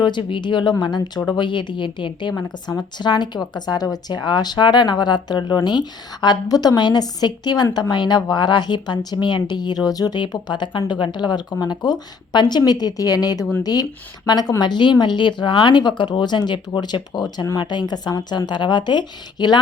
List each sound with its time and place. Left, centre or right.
0.0 s a woman's voice: left
14.6 s a woman's voice: left